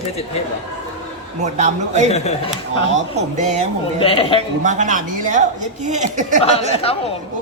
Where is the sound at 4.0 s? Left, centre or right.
Centre.